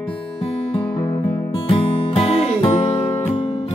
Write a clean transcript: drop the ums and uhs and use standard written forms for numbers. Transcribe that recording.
Really?